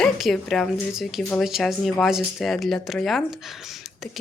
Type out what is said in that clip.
Такі прям, дивіться, які величезні вазі стоять для троянд. Такі.